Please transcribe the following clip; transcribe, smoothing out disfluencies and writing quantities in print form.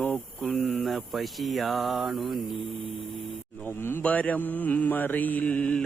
നോക്കുന്ന പശിയാണു നീ. നൊമ്പരം അറിയില്ല.